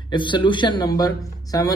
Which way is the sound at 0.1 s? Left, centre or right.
Centre.